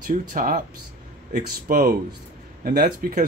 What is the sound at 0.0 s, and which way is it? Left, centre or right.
Speech, right.